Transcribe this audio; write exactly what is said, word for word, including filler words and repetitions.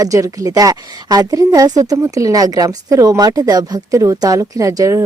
ಜರುಗಲಿದೆ. ಆದ್ದರಿಂದ ಸುತ್ತಮುತ್ತಲಿನ ಗ್ರಾಮಸ್ಥರು, ಮಠದ ಭಕ್ತರು, ತಾಲೂಕಿನ ಜನರು.